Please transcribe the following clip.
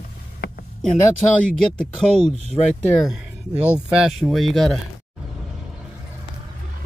And that's how you get the codes right there. The old-fashioned way. You gotta.